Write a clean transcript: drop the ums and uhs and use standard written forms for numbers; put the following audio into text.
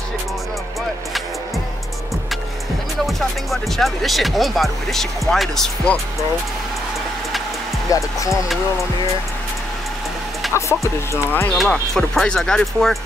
Shit going on, but let me know what you all think about the Chevy. This shit on, by the way. This shit quiet as fuck, bro. You got the chrome wheel on there. I fuck with this joint, I ain't going to lie. For the price I got it for,